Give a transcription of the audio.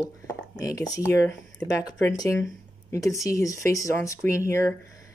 And you can see here the back printing. You can see his face is on screen here.